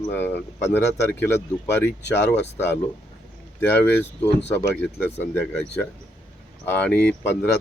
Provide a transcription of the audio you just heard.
15 तारखेला दुपारी 4 वाजता आलो, त्यावेळेस दोन सभा घेतल्या संध्याकाळच्या आणि 15.